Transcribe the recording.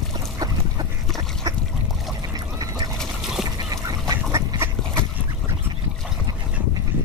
(no speech)